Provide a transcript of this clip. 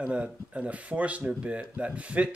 and a Forstner bit that fit